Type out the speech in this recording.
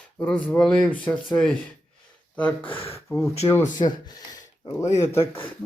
Розвалився цей. Так вийшло. Але я так.